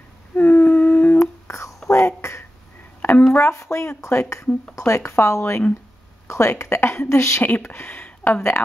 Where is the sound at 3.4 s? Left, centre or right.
Left.